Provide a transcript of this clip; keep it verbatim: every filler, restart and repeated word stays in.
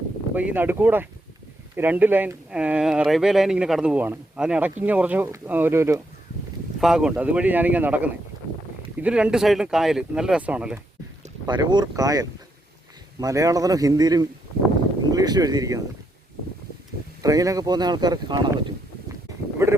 അപ്പോൾ ഈ നടുക്കൂടെ രണ്ട് line, railway line ഇങ്ങനെ കടന്നു പോവാണ്. അതിനിടയ്ക്ക് ഇങ്ങനെ കുറച്ച് ഒരു ഒരു ഭാഗമുണ്ട്, അതുവഴി ഞാനിങ്ങനെ നടക്കുന്നത്. ഇതിന് രണ്ട് സൈഡിലും കായൽ, നല്ല രസമാണല്ലേ. പരവൂർ കായൽ, മലയാളത്തിലും ഹിന്ദിയിലും ഇംഗ്ലീഷിലും എഴുതിയിരിക്കുന്നത്. ട്രെയിനൊക്കെ പോകുന്ന ആൾക്കാർക്ക് കാണാൻ പറ്റും. ഇവിടെ ഒരു.